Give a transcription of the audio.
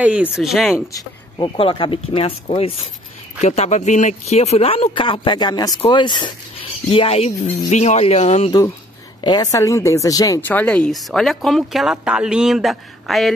É isso, gente. Vou colocar aqui minhas coisas. Porque eu tava vindo aqui, eu fui lá no carro pegar minhas coisas. E aí vim olhando essa lindeza. Gente, olha isso. Olha como que ela tá linda. A